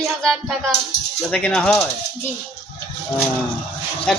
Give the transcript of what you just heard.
2000 টাকা। বেচা কেনা হয়? জি। ও।